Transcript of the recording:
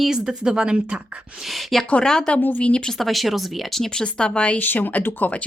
Zdecydowanym tak. Jako rada mówi, nie przestawaj się rozwijać, nie przestawaj się edukować.